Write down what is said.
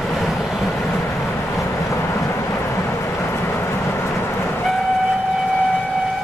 (no speech)